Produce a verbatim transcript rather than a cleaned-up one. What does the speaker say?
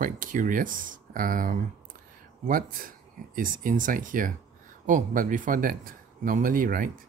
Quite curious, um, what is inside here? Oh, but before that, normally, right,